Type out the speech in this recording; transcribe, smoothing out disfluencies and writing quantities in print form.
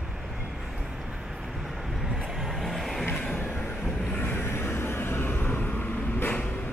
(no speech)